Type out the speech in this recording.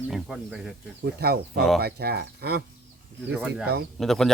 มีคนไปเฮ็ด ผู้เฒ่าเฝ้าป่าช้าเอ้าฤาษีตอง มีแต่คน